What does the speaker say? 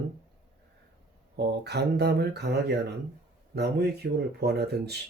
간담을 강하게 하는 나무의 기운을 보완하든지.